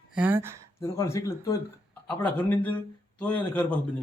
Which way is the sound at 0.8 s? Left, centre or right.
Centre.